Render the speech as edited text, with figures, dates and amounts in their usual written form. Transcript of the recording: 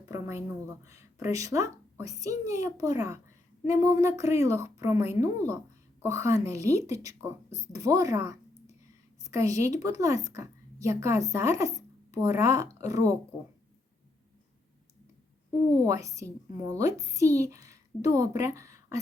Промайнуло, прийшла осіння пора, немов на крилах промайнуло кохане літечко з двора. Скажіть, будь ласка, яка зараз пора року? Осінь, молодці. Добре. А